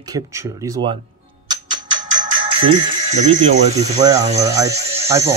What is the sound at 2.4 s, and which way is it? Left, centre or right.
Music, centre.